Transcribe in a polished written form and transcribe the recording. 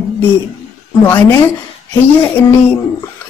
بمعاناة هي ان.